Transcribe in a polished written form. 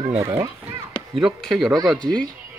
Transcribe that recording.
건가 봐요. 이렇게 여러 가지.